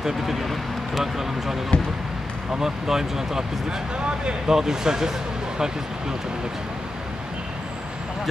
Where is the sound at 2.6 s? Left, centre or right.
Centre.